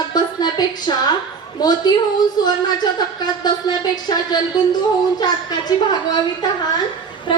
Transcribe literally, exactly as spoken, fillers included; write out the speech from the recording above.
बसण्यापेक्षा, मोती होऊन सुवर्णाच्या तबकात बसण्यापेक्षा जलबिंदू होऊन चातकाची भागवावी तहान.